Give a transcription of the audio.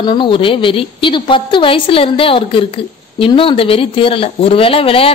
ஒரே வெறி. இது 10 வயசுல இருந்தே அவருக்கு இருக்கு. இன்னும் அந்த வெறி தீரல. ஒருவேளை விளையாட்டு.